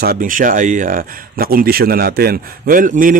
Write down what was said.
Sabing siya ay nakondisyon na natin. Well, minimum